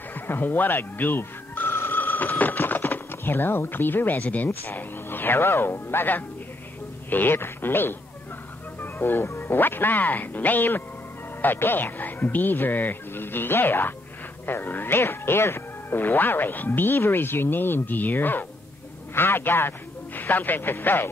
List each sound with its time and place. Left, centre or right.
0.1 s speech: left
1.9 s a sound: left
4.6 s speech: left